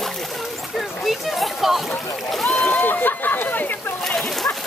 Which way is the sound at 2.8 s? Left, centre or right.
Left.